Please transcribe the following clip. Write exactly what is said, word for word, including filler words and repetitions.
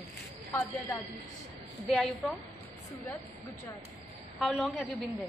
Adya Dadhich. Where are you from? Surat, Gujarat. How long have you been there?